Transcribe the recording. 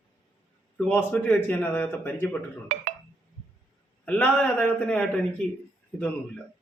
ഒരു ഹോസ്പിറ്റലിൽ വെച്ച് ഞാൻ അദ്ദേഹത്തെ പരിചയപ്പെട്ടിട്ടുണ്ട്. അല്ലാതെ അദ്ദേഹത്തിനായിട്ട് എനിക്ക് ഇതൊന്നുമില്ല.